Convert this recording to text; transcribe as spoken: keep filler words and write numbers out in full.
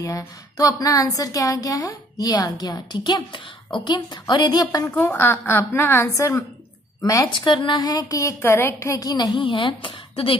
है। तो अपना आंसर क्या आ गया है, ये आ गया, ठीक है, ओके। और यदि अपन को आ, अपना आंसर मैच करना है कि ये करेक्ट है कि नहीं है, तो देखो।